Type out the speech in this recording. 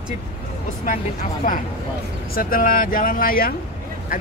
Masjid Utsman bin Affan. Setelah jalan layang.